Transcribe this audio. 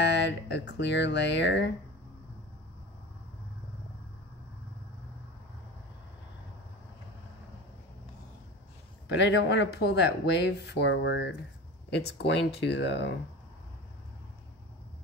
Add a clear layer. But I don't want to pull that wave forward. It's going to, though.